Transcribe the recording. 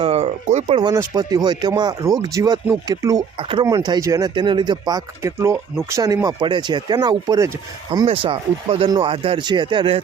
કોઈ પણ વનસ્પતિ હોય તેમાં રોગ જીવાતનું કેટલું આક્રમણ થાય છે અને તેને લીધે પાક કેટલો નુકસાનીમાં પડે છે, તેના ઉપર જ હંમેશા ઉત્પાદનનો આધાર છે. તે.